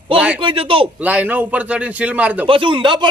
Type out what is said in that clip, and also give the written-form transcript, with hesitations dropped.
ઓ, હું કઈ જતો. લાઈનો ઉપર ચડીને સીલ માર દઉં. પછી ઊંધા.